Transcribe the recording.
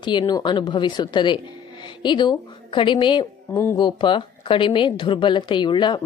ಅನುಭವಿಸುತ್ತದೆ. ಇದು ಕಡಿಮೆ ಮುಂಗೋಪ, ಕಡಿಮೆ ದುರ್ಬಲತೆಯುಳ್ಳ.